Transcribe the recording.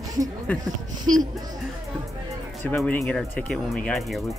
Too bad we didn't get our ticket when we got here. We